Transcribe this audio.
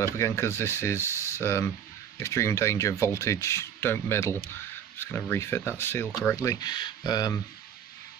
Up again, because this is extreme danger voltage, don't meddle. Just going to refit that seal correctly.